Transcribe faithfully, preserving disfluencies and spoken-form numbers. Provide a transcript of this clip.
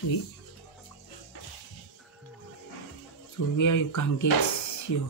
Way. So where you can get your.